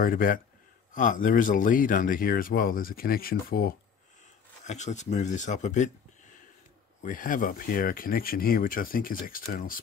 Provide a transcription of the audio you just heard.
Worried about. Ah, there is a lead under here as well. There's a connection for, actually, let's move this up a bit. We have up here a connection here, which I think is external.